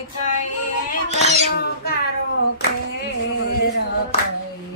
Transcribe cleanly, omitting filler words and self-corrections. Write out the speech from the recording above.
કઈએ કર્યો કારો કેર.